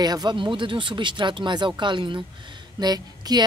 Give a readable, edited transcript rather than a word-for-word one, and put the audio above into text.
Muda de um substrato mais alcalino, né? Que é